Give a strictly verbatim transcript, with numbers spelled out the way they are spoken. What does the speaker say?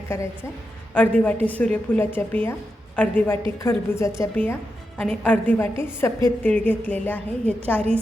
करायचं आहे. अर्धी वाटी सूर्यफुलाच्या बिया, अर्धी वाटी खरबुजाच्या बिया आणि अर्धी वाटी सफेद तीळ घेतलेले आहे. हे चारही.